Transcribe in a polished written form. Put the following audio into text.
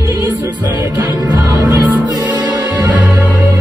Lizards leg and